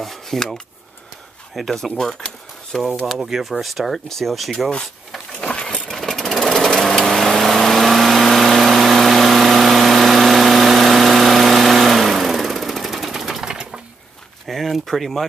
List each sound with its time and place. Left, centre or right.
0.0 s filing: centre
1.7 s speech: centre
3.2 s speech: centre
5.3 s a sound: left
5.9 s sewing machine: centre
14.4 s a sound: centre